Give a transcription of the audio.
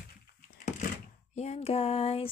Yan guys.